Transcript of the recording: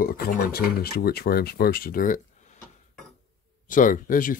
Put a comment in as to which way I'm supposed to do it. So there's your